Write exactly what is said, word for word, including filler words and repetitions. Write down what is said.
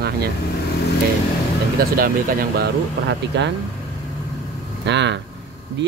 Tengahnya. Oke, dan kita sudah ambilkan yang baru, perhatikan. Nah, dia